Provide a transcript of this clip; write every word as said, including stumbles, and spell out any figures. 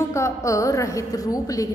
का अरहित रूप लिख।